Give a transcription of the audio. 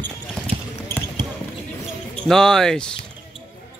Nice.